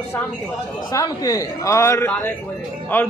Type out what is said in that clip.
शाम के। और